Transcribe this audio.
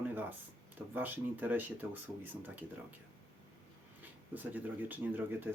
Was. To w Waszym interesie te usługi są takie drogie. W zasadzie drogie czy niedrogie to jest